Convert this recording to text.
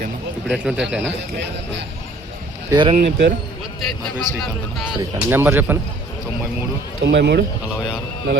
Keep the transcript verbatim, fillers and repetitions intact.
ఇప్పుడు ఎట్లుంటే ఎట్లయినా. పేరని, నీ పేరు? నా పేరు శ్రీకాంత్ అన్న. శ్రీకాంత్. నెంబర్ చెప్పను. తొంభై మూడు. తొంభై మూడు. నలభై ఆరు. నలభై.